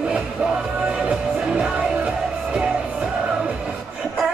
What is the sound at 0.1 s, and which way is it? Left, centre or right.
Music, right.